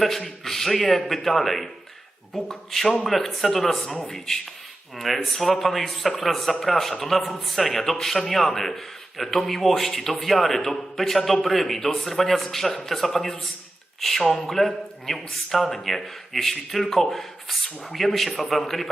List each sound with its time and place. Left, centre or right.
0.4 s a man's voice: centre
2.7 s a man's voice: centre
4.9 s a man's voice: centre